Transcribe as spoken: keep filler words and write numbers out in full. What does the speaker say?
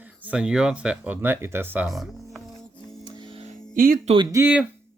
Саньйо — це одне і те саме. І тоді.